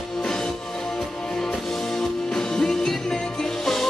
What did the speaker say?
We can make it.